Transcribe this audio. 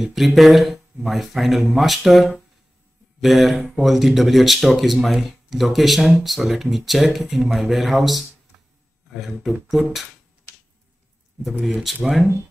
Prepare my final master where all the WH stock is my location. So let me check in my warehouse. I have to put WH1.